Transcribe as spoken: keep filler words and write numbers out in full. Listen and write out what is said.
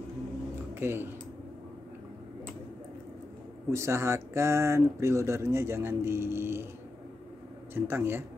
Oke, usahakan preloadernya jangan dicentang ya.